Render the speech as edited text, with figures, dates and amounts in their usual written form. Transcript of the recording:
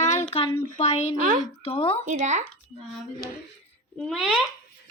కంపెనీతో. ఇదా? మే.